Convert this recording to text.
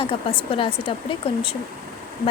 నాకు ఆ పసుపు రాసేటప్పుడే కొంచెం.